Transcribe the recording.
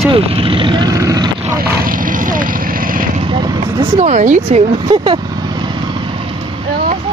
Too. This is going on YouTube.